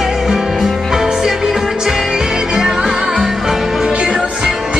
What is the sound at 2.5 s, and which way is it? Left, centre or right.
Music, centre.